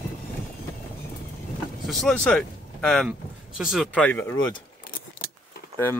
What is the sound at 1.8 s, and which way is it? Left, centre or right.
Speech, centre.